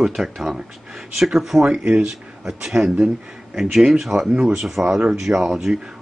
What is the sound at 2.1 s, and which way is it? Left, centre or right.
Speech, centre.